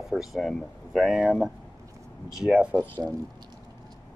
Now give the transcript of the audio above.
Jefferson. Van Jefferson.